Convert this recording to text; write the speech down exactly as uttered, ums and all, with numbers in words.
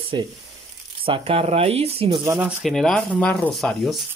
Sacar raíz y nos van a generar más rosarios.